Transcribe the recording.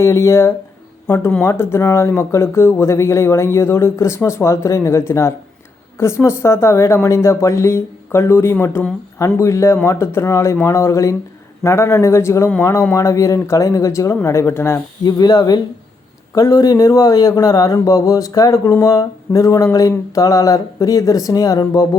எளிய மற்றும் மாற்றுத்திறனாளி மக்களுக்கு உதவிகளை வழங்கியதோடு கிறிஸ்துமஸ் வாழ்த்துரை நிகழ்த்தினார். கிறிஸ்துமஸ் தாத்தா வேடமணிந்த பள்ளி, கல்லூரி மற்றும் அன்பு இல்ல மாற்றுத்திறனாளி மாணவர்களின் நடன நிகழ்ச்சிகளும் மாணவ மாணவியரின் கலை நிகழ்ச்சிகளும் நடைபெற்றன. இவ்விழாவில் கல்லூரி நிர்வாக இயக்குனர் அருண்பாபு, ஸ்காட் குழும நிறுவனங்களின் தாளாளர் பிரியதர்சினி அருண்பாபு.